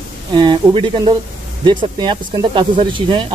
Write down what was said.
OBD के अंदर देख सकते हैं आप, इसके अंदर काफ़ी सारी चीज़ें हैं।